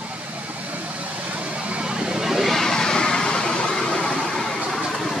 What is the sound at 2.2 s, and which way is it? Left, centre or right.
Vehicle, centre.